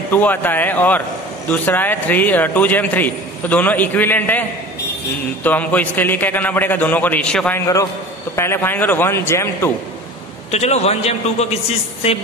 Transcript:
2 आता है और दूसरा है 2 जेम 3, तो दोनों इक्विवेलेंट है। तो हमको इसके लिए क्या करना पड़ेगा, दोनों को रेशियो फाइंड करो। तो पहले फाइंड करो 1 जेम 2। तो चलो 1 जेम 2 को किसी से